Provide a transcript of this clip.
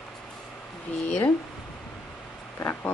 Vira pra